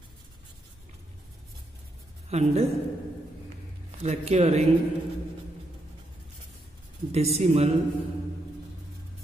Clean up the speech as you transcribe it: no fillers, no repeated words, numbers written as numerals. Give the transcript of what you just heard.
And recurring decimal.